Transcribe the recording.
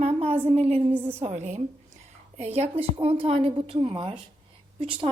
Hemen malzemelerimizi söyleyeyim. Yaklaşık 10 tane butum var. 3 tane.